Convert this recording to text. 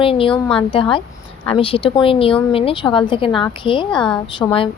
নিয়ম মানতে হয়। আমি সেটুকুনি নিয়ম মেনে সকাল থেকে না খেয়ে সময়।